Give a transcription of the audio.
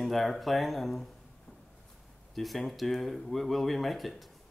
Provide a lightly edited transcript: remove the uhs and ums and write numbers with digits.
In the airplane, and do you think, will we make it?